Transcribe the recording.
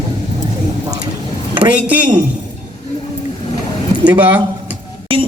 Braking. Di ba?